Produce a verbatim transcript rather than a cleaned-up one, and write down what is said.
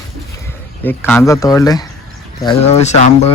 एक कांदा तोडले, त्याच्यावर शांबर.